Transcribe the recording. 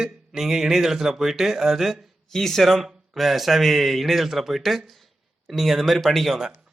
நீங்கள் இணையதளத்தில் போயிட்டு, அதாவது ஈசரம் சேவை இணையதளத்தில் போயிட்டு நீங்கள் அந்த மாதிரி பண்ணிக்கோங்க.